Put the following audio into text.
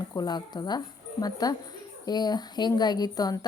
ಅನುಕೂಲ ಆಗ್ತದೆ. ಮತ್ತು ಹೆಂಗಾಗಿತ್ತು ಅಂತ.